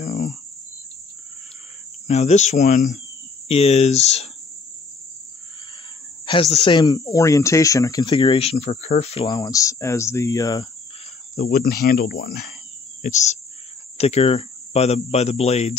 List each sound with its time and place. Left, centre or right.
0.0 s cricket: left
2.0 s speech: left
6.2 s speech: left
11.3 s cricket: left
13.0 s speech: left